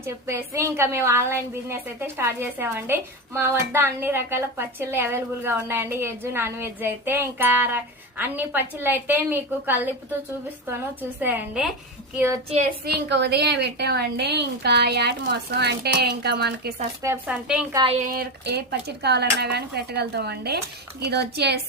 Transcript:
చెప్పేసి ఇంకా మేము ఆన్లైన్ బిజినెస్ అయితే స్టార్ట్ చేసామండి. మా వద్ద అన్ని రకాల పచ్చళ్ళు అవైలబుల్ గా ఉన్నాయండి. Veg, non veg అయితే ఇంకా అన్ని పచ్చళ్ళు అయితే మీకు కళ్ళిప్పుతూ చూపిస్తాను, చూసేయండి. ఇది వచ్చేసి ఇంకా ఉదయం పెట్టామండి. ఇంకా యాట మోసం అంటే ఇంకా మనకి సబ్స్క్రైబ్స్ అంటే ఇంకా ఏ ఏ పచ్చడి కావాలన్నా కానీ పెట్టగలుగుతామండి. ఇది వచ్చేసి.